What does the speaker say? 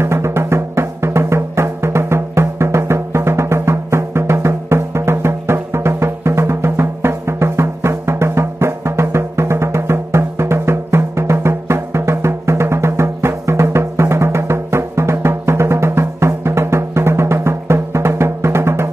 (no speech)